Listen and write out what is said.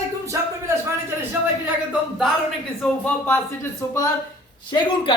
আলাইকুম, স্বপ্নবিলাস ফার্নিচারের সবাইকে স্বাগতম। দারুণ একটি সোফা, 5 সিটের সোফা, সেগুন কাঠ।